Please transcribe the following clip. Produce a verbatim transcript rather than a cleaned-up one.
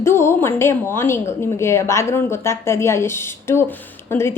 ಇದು Monday morning. ನಿಮಗೆ background ಗೊತ್ತಾಗ್ತಾ ಇದೆಯಾ ಎಷ್ಟು ಒಂದು ರೀತಿ?